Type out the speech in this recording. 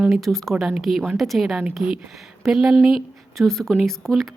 చూసుకోవడానికి, వంట చేయడానికి, పిల్లల్ని చూసుకుని స్కూల్కి.